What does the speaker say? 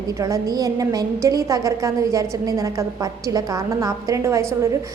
എഴുതിയിട്ടുള്ളത്. നീ എന്നെ മെന്റലി തകർക്കാമെന്ന് വിചാരിച്ചിട്ടുണ്ടെങ്കിൽ നിനക്കത് പറ്റില്ല. കാരണം 42 വയസ്സുള്ളൊരു